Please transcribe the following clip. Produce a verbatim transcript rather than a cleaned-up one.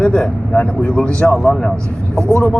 De yani uygulayacağı alan lazım. Ama o roman.